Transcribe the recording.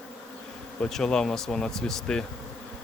Почала у нас вона цвісти.